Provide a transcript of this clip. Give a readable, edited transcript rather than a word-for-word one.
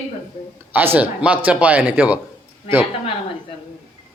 करतोय. असं मागच्या पायाने ते बघ, ते बघ. नाही, आता मारामारी चालू झाली.